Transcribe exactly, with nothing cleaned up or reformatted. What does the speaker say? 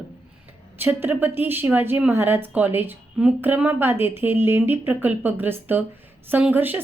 Chhatrapati Shivaji Maharaj college, मुक्रमाबाद येथे लेंडी प्रकल्पग्रस्त संघर्ष.